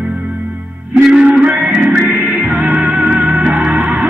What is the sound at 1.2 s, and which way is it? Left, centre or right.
Music, right.